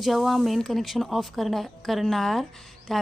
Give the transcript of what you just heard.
जेव्हा main connection of करणार. त्या.